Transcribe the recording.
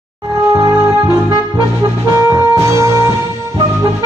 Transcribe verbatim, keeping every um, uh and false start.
(no speech)